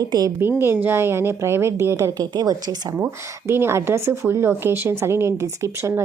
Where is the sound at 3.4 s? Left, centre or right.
Right.